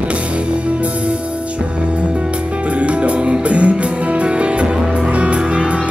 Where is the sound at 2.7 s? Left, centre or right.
Right.